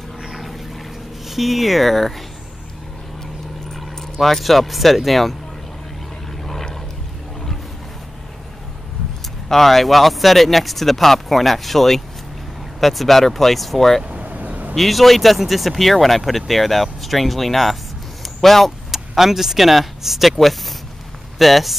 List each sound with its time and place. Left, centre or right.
0.2 s vehicle: centre
1.3 s speech: centre
3.7 s speech: centre
6.4 s vehicle: centre
9.5 s speech: centre
14.0 s vehicle: right
14.8 s speech: centre
18.2 s a sound: centre
18.9 s speech: centre